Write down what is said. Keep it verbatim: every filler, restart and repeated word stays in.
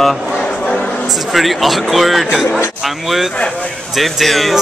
Uh, this is pretty awkward because I'm with Dave Days.